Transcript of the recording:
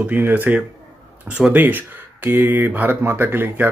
होती हैं, जैसे स्वदेश कि भारत माता के लिए क्या।